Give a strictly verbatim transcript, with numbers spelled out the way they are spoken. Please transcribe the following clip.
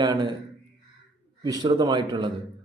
വിശ്രുതമായിട്ടുള്ളത്.